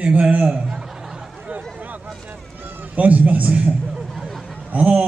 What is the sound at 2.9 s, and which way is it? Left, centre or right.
Speech, right.